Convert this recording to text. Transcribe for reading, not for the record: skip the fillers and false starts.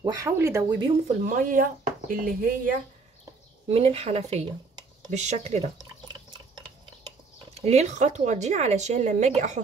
وحاولي دوبيهم في المية اللي هي من الحنفية بالشكل ده. ليه الخطوة دي؟ علشان لما اجي أحط.